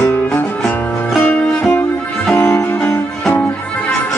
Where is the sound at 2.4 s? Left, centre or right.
Left.